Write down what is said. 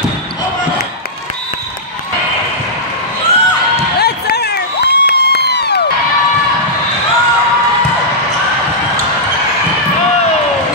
Good serve.